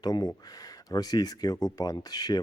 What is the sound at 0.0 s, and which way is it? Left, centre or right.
Speech, left.